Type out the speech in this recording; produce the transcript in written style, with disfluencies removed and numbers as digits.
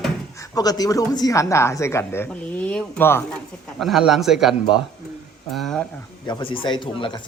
ปกติปลาทูมันสิหันหน้าใส่กันเด้ บ่เลี้ยว บ่ หันหลังใส่กัน มันหันหลังใส่กันบ่ ป๊าด อ่ะ เดี๋ยวเพิ่นสิใส่ถุงแล้วก็สิ